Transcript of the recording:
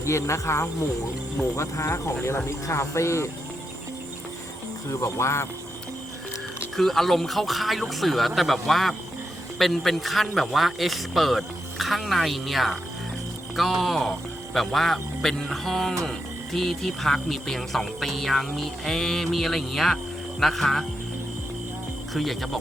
เย็นนะคะ หมูกระทะของเนรมิตคาเฟ่ คือแบบว่า คืออารมณ์เข้าค่ายลูกเสือ แต่แบบว่า เป็นขั้นแบบว่า expert ข้างในเนี่ย ก็แบบว่าเป็นห้องที่พักมีเตียงสองเตียง มีแอร์มีอะไรอย่างเงี้ยนะคะ คืออยากจะบอก